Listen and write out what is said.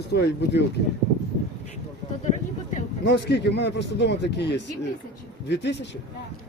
Стоять бутилки? То дорогі бутилки. Ну а скільки? У мене просто вдома такі є. 2000. 2000? Так.